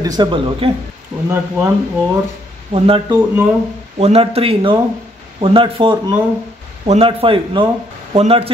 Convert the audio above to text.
Disable, okay. 101 over, 102 no, 103 no, 104 no, 105 no, 106.